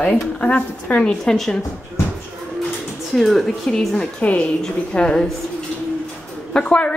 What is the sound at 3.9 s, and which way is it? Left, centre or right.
A woman's voice, centre.